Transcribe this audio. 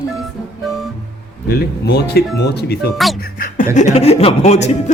Really? More cheap, more cheap 있어. 야, more cheap.